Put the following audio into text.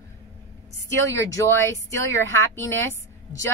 Steal your joy, steal your happiness, just